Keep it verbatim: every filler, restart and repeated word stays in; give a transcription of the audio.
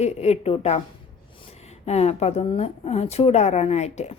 ഇട്ടു കേട്ടോ. അപ്പോൾ അതൊന്ന് ചൂടാറാനായിട്ട്.